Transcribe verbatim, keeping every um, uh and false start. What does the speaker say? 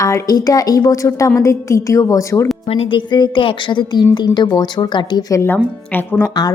আর এটা এই বছরটা আমাদের তৃতীয় বছর, মানে দেখতে দেখতে একসাথে তিন তিনটে বছর কাটিয়ে ফেললাম। এখনও আর।